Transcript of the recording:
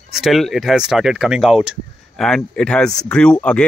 Still it has started coming out and it has grew again.